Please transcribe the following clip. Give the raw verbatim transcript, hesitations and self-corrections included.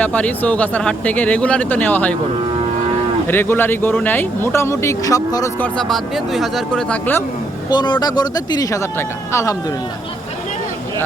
ব্যাপারী চৌগাছার হাট থেকে রেগুলারই তো নেওয়া হয় গরু, রেগুলারই গরু নেয়। মোটামুটি সব খরচ খরচা বাদ দিয়ে দুই হাজার করে থাকলেও পনেরোটা গরুতে তিরিশ হাজার টাকা, আলহামদুলিল্লাহ।